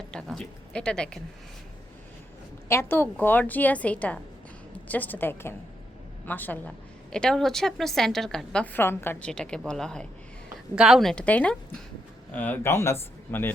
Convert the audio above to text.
টাকা। জি। এটা দেখেন, এত গর্জিয়াস এটা, জাস্ট দেখেন মাশাল্লাহ। এটা হচ্ছে আপনার সেন্টার কাট বা ফ্রন্ট কাট যেটাকে বলা হয়, গাউন এটা, তাই না? গাউন না, মানে।